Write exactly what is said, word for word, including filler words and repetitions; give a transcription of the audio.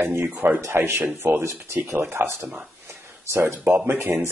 A new quotation for this particular customer. So it's Bob McKenzie.